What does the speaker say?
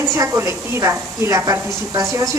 Colectiva y la participación